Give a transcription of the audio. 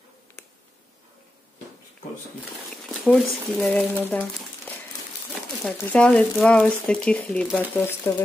Польський. Польський, мабуть, да. Так, взяли два ось такі хліба тостових.